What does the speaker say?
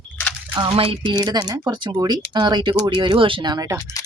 മയിൽപ്പീലിയുടെ തന്നെ കുറച്ചും കൂടി റേറ്റ് കൂടിയ ഒരു വേർഷനാണ് കേട്ടോ.